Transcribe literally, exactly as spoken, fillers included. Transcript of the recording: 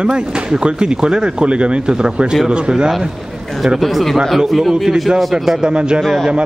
Mai, quindi qual era il collegamento tra questo e l'ospedale? Era proprio, ma lo, lo utilizzava per dar da mangiare agli ammalati?